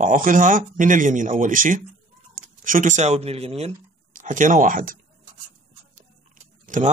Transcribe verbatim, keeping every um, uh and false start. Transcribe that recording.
راح اخذها من اليمين أول إشي. شو تساوي من اليمين؟ حكينا واحد. تمام.